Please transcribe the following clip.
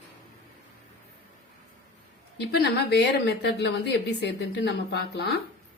இப்ப நம்ம வேற மெத்தட்ல வந்து எப்படி சேர்த்துட்டு நம்ம பார்க்கலாம்.